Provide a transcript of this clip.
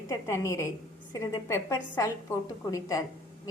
தண்ணீரை சிறிது pepper salt போட்டு குடித்தால்.